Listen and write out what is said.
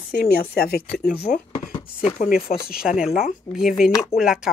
Mèsi avèk tout nouvo. Se premye fwa sou chanèl la. Byenveni ou lakay.